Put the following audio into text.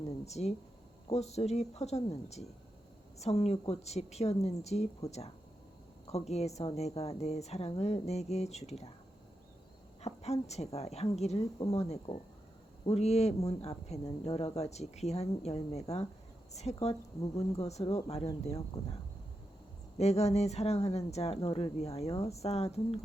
는지 꽃술이 퍼졌는지 석류꽃이 피었는지 보자. 거기에서 내가 내 사랑을 네게 주리라. 합환채가 향기를 뿜어내고 우리의 문 앞에는 여러 가지 귀한 열매가 새것 묵은 것으로 마련되었구나. 내가 내 사랑하는 자 너를 위하여 쌓아둔.